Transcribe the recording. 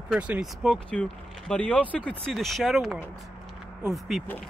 Person he spoke to, but he also could see the shadow world of people.